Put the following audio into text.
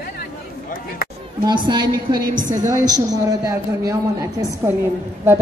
ما سعی می‌کنیم صدای شما را در دنیا منعکس کنیم و.